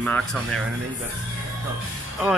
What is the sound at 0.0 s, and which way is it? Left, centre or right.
Speech, centre.